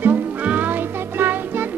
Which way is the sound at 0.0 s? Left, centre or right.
Right.